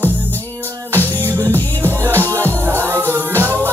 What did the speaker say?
Do you believe in love like I do? No.